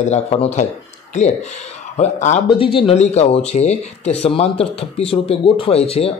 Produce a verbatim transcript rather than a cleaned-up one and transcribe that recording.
રાખવાનું થાય. ક્લિયર? હવે આ બધી જે નલિકાઓ છે તે સમાંતર થપ્પી સ્વરૂપે ગોઠવાય છે.